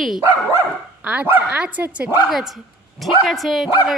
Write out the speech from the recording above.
আচ্ছা আচ্ছা আচ্ছা, ঠিক আছে ঠিক আছে, চলে।